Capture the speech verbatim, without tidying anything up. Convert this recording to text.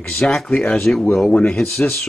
Exactly as it will when it hits this